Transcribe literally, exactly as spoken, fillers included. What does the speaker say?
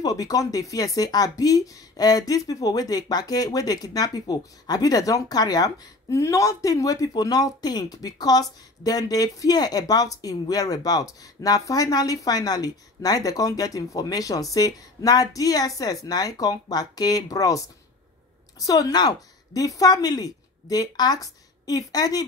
People become dey fear say abi uh, these people wey dey kpake, wey dey kidnap people, abi dem don carry am. Nothing wey people no think, because dem dey fear about im whereabout. Na finally finally na dem come get information say na D S S na im come kpake bros. So now the family dey ask if any.